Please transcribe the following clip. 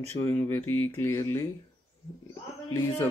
Showing very clearly. Please.